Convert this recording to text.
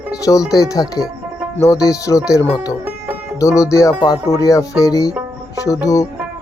চলতেই থাকে নদীর স্রোতের মতো। দৌলতদিয়া পাটুরিয়া ফেরি শুধু।